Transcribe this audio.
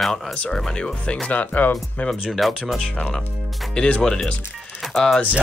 Out. Sorry, my new thing's not, maybe I'm zoomed out too much. I don't know. It is what it is.